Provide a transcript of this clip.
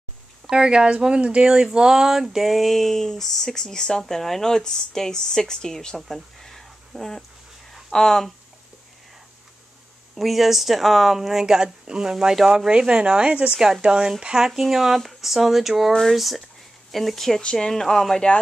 Alright guys, welcome to Daily Vlog, day 60 something. I know it's day 60 or something. We just, I got my dog Raven and I just got done packing up some of the drawers in the kitchen. My dad.